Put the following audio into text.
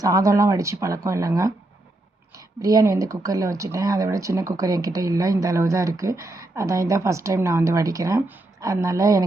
சாதம்லாம் வடித்து பழக்கம் இல்லைங்க. பிரியாணி வந்து குக்கரில் வச்சுட்டேன். அதை விட சின்ன குக்கர் என்கிட்ட இல்லை, இந்த அளவு தான் இருக்குது. அதான் இதான் ஃபஸ்ட் டைம் நான் வந்து வடிக்கிறேன். அதனால் எனக்கு.